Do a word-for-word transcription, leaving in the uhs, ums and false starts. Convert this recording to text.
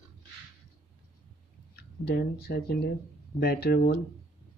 Then second है better ball.